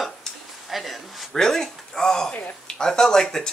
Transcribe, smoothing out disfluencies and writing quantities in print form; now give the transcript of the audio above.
I did. Really? Oh. Yeah. I thought like the.